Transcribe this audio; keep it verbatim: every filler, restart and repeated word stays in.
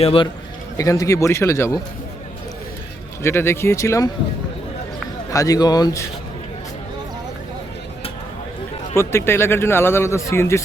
আবার এখান থেকে বরিশালে যাব। যেটা দেখিয়েছিলাম হাজীগঞ্জ, প্রত্যেকটা এলাকার জন্য আলাদা আলাদা সিএনজি।